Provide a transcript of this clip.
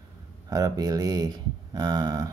Harap pilih. Nah.